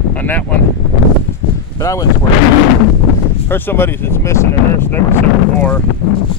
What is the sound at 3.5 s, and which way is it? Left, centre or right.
Speech, centre.